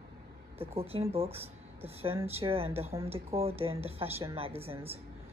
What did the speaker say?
The cooking books, the furniture and the home decor, then the fashion magazines.